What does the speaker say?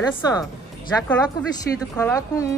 Olha só, já coloca o vestido, coloca um.